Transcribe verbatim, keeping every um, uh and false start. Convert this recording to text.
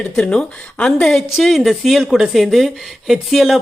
எடுத்துடணும். அந்த ஹெச் இந்த சிஎல் கூட சேர்ந்து ஹெச்சிஎல்லாக.